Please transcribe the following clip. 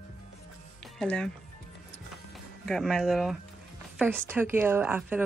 Hello. Got my little first Tokyo outfit.